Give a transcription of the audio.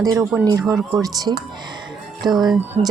ওপর নির্ভর করছে। তো।